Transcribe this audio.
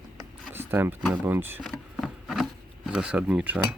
Wstępne bądź zasadnicze.